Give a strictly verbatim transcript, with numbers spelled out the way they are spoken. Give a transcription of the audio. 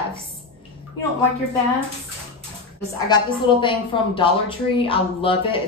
You don't like your baths? I got this little thing from Dollar Tree. I love it.